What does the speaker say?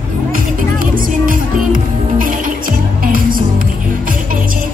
Xuyên ngay vào tim, chết em rồi.